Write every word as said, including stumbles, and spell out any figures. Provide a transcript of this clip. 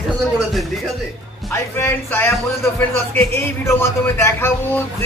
করেছেন, ঠিক আছে। Hi friends, I am Majumdar. Friends, আজকে এই ভিডিওর মাধ্যমে দেখাবো।